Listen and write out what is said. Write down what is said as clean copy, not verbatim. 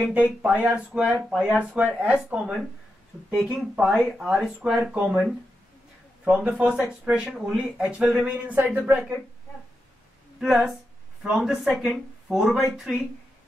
Can take pi r square, pi r square as common. So taking pi r square common from the first expression, only h will remain inside the bracket, plus from the second 4 by 3.